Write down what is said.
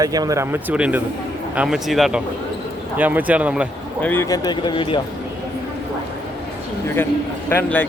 സഹായിക്കാൻ വന്നൊരു അമ്മച്ചി ഇവിടെ ഉണ്ടെന്ന്. ആ അമ്മച്ചി ഇതാട്ടോ. ഈ അമ്മച്ചിയാണ് നമ്മളെ. Maybe you can take the video. You can turn like.